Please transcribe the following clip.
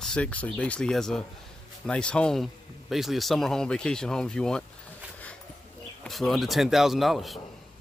6. So he basically has a nice home, basically a summer home, vacation home if you want, for under $10,000.